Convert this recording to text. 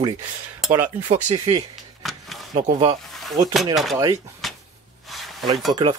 Voulez. Voilà, une fois que c'est fait, donc on va retourner l'appareil. Voilà, une fois que la